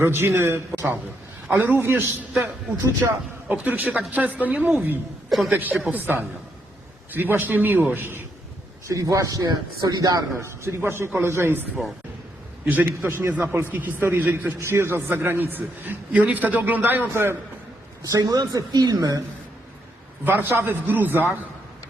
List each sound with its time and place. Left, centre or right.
0.0 s a man's voice: right
3.5 s a man's voice: right
8.9 s a man's voice: right
9.8 s speech: right
10.4 s a man's voice: right
12.6 s a man's voice: right
18.1 s speech: right
20.2 s a man's voice: right